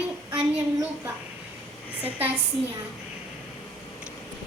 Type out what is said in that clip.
Anyang lupa sa taas niya.